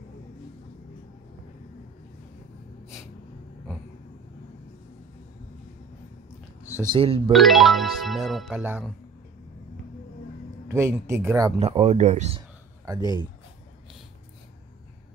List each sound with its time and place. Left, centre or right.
6.8 s speech: centre
7.3 s speech: centre
10.7 s speech: centre